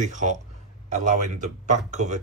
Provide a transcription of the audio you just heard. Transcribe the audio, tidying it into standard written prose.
Hot, allowing the back cover.